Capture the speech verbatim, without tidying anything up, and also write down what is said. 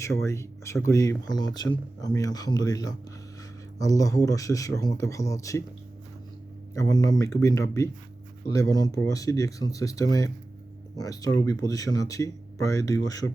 সবাই? আশা করি ভালো আছেন। আমি আলহামদুলিল্লাহ আল্লাহর অশেষ রহমতে ভালো আছি। আমার নাম মিকু বিন রাব্বি, লেবানন প্রবাসী, ডিএক্সএন সিস্টেমে star Ruby position আছি প্রায় দুই বছর।